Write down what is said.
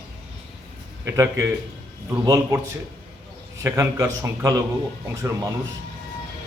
এটাকে দুর্বল করছে। সেখানকার সংখ্যালঘু অংশের মানুষ।